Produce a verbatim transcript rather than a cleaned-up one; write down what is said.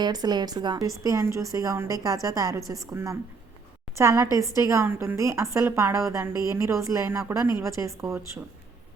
Layers లేయర్స్గా crispy and జ్యూసీగా ఉండే కాజా తయారు చేసుకుందాం. చాలా టేస్టీగా ఉంటుంది, అస్సలు పాడవదండి. ఎన్ని రోజులైనా కూడా నిల్వ చేసుకోవచ్చు.